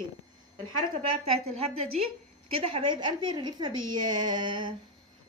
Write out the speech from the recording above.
الحركة بقى بتاعت الهبده دي كده حبايب قلبي، الرغيف ما.